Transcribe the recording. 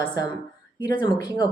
ఈరోజు ముఖ్యంగా.